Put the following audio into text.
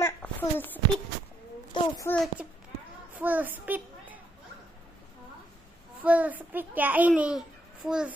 Full speed. Tuh full speed. Full speed ya ini. Full.